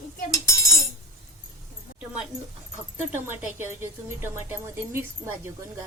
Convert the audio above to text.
फक्त टमाट्याच्या ऐवजी तुम्ही टमाट्यामध्ये मिक्स भाजी करून.